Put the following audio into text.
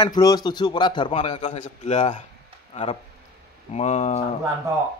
Bro, setuju ora Darmo arep ngekos ning sebelah. Arep Wulan tok.